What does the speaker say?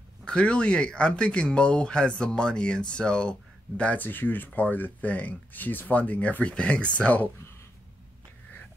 Clearly, I'm thinking Mo has the money, and so that's a huge part of the thing. She's funding everything, so.